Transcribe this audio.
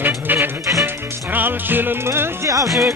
ኧረ አልችልም እዚያው።